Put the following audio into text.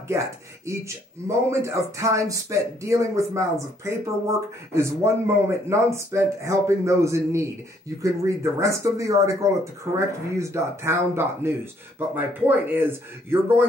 Get. Each moment of time spent dealing with mounds of paperwork is one moment none spent helping those in need. You can read the rest of the article at thecorrectviews.town.news. But my point is, you're going